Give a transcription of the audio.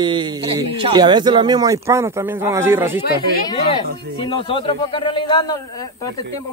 Y a veces los mismos hispanos también son así racistas. Mire, si nosotros, porque en realidad no, todo este tiempo.